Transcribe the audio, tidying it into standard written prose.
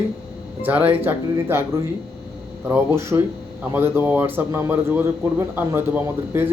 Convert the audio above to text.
যারা এই চাকরি নিতে আগ্রহী, তারা অবশ্যই আমাদের দেওয়া হোয়াটসঅ্যাপ নাম্বারে যোগাযোগ করবেন, আর নয়তো আমাদের পেজে।